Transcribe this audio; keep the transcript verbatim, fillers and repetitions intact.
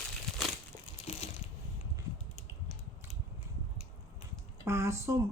ปลาส้ม